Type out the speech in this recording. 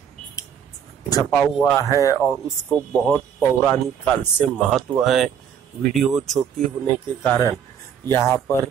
छपा हुआ है और उसको बहुत पौराणिक काल से महत्व है। वीडियो छोटी होने के कारण यहाँ पर।